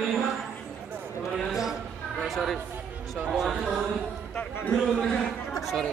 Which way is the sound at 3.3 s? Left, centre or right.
Centre.